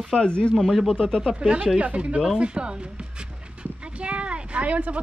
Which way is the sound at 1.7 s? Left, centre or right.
Right.